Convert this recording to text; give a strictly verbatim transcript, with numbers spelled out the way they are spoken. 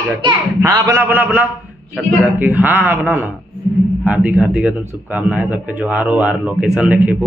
पूजा की। हाँ बना बना बना छठ पूजा की, हाँ हाँ बनाओ ना। हार्दिक हार्दिक एकदम शुभकामनाएं सबके, जोहार हो। और लोकेशन देखेबो।